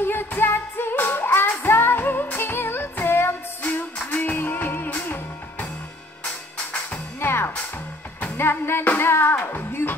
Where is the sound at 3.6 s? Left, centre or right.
Left.